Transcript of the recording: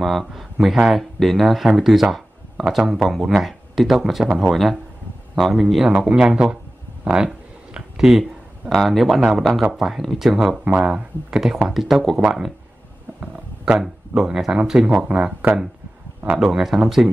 12 đến 24 giờ ở trong vòng 1 ngày TikTok nó sẽ phản hồi nhé. Đó, mình nghĩ là nó cũng nhanh thôi. Đấy. Thì nếu bạn nào đang gặp phải những trường hợp mà cái tài khoản TikTok của các bạn ấy cần đổi ngày tháng năm sinh hoặc là cần đổi ngày tháng năm sinh.